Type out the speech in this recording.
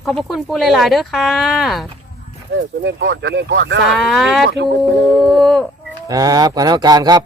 ขอบพระคุณปู่หลายๆเด้อค่ะ เออ เจริญพร เจริญพรเด้อ สาธุ ครับ กราบนมัสการครับ